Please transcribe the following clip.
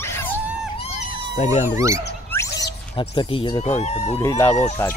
पहले अमरूद हथकटी, ये देखो इसे बूढ़ी लावो साथ।